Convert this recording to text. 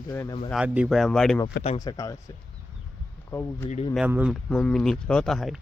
તો એને અમારા હાર્દિકભાઈ આમ વાડીમાં પતંગ ચકાવે છે. કહું ભીડું ને આમ મમ્મીની જોતા હોય.